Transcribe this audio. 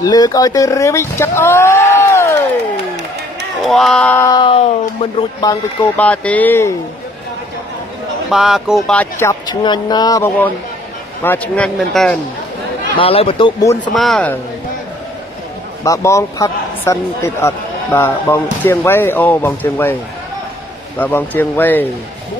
លើកឲ្យទៅរាវិចិត្តអើយវ៉ាវមិនរួចបាំងពីគោបាទេបាទគោបាចាប់ឆ្ងាញ់ណាបងប្អូនបាទឆ្ងាញ់មែនតើបាទឥឡូវបន្ទុក4ស្មើបាទបងផឹកសិនទៀតអត់បាទបងជាងវេអូបងជាងវេបាទបងជាងវេ។